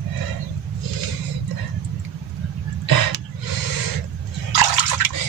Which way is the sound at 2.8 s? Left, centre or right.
Right.